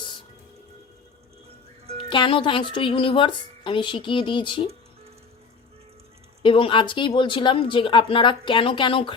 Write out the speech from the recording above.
কেন thanks to universe আমি শিখিয়ে দিয়েছি এবং আজকেই বলছিলাম যে আপনারা কেন কেন।